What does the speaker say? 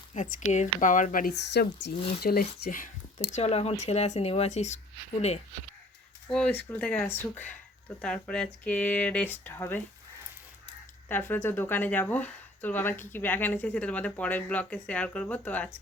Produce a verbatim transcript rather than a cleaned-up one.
আজকে বাবার বাড়ির সবজি নিয়ে চলে এসছে। তো চলো, এখন ছেলে আসেনি, ও আছে স্কুলে, ও স্কুল থেকে আসুক, তো তারপরে আজকে রেস্ট হবে, তারপরে তো দোকানে যাব। তোর বাবা কী কী ব্যাগ এনেছে সেটা তোমাদের পরের ব্লগে শেয়ার করবো। তো আজকে।